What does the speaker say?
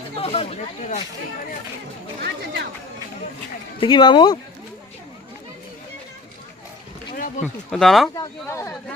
কি বাবু, দাঁড়াও।